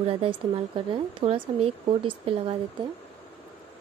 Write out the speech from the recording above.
बुरादा इस्तेमाल कर रहे हैं। थोड़ा सा हम एक कोट इस पर लगा देते हैं।